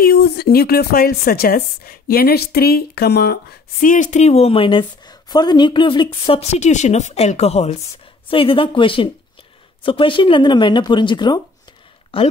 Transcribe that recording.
Use nucleophiles such as NH3, CH3O- for the nucleophilic substitution of alcohols. So இதுதான் question. So கொஷின்லேருந்து நம்ம என்ன புரிஞ்சுக்கிறோம்?